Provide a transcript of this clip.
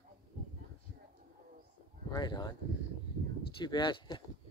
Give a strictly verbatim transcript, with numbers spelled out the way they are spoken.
Right on. It's too bad.